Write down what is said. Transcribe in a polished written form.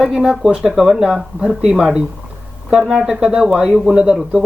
ಕೆಳಗಿನ ಕೋಷ್ಟಕವನ್ನು ಭರ್ತಿ ಮಾಡಿ. ಕರ್ನಾಟಕದ ವಾಯುಗುಣದ ಋತುಗಳು.